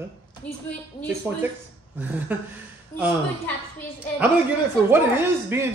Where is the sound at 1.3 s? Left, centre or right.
Centre.